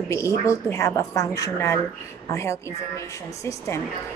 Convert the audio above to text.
Be able to have a functional health information system.